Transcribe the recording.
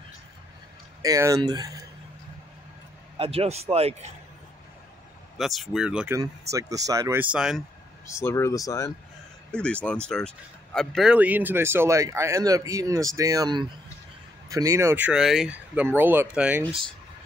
And I just like, that's weird looking. It's like the sideways sign, sliver of the sign. Look at these Lone Stars. I barely eaten today, so like I ended up eating this damn panino tray, them roll-up things.